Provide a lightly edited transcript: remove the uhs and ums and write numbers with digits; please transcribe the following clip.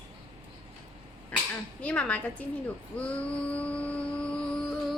อ่ะนี่มามาจะจิ้มให้ดูวื